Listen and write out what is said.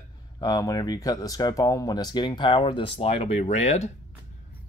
Whenever you cut the scope on, when it's getting power, this light will be red.